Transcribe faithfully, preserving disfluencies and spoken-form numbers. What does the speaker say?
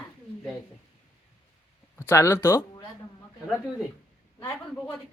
द्यायचं. चाललं तो. सगळं पिऊ दे. नाही, पण बघू आधी.